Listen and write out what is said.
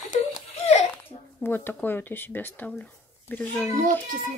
Вот такой вот я себе оставлю. Бирюзовенький.